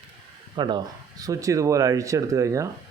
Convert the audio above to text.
കണ്ടോ, സ്വിച്ച് ഇതുപോലെ അഴിച്ചെടുത്ത് കഴിഞ്ഞാൽ.